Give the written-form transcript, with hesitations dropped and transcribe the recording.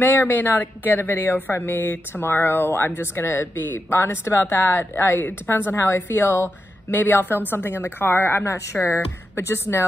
May or may not get a video from me tomorrow. I'm just gonna be honest about that. It depends on how I feel. Maybe I'll film something in the car. I'm not sure, but just know.